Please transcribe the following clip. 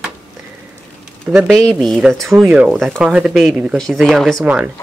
The baby, the 2-year-old, I call her the baby because she's the youngest one.